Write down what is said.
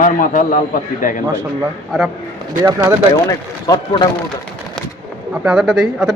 মাথা লাল পাত্তি দেখেন ভাই। মাশাআল্লাহ। আর আপনার হাতেরটা ভাই অনেক ছটপটা কবুতর। আপনার হাতেরটা দেই।